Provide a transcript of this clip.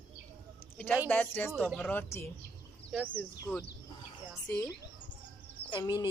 It has that taste of rotting. Yours is good. Yeah. See? I mean.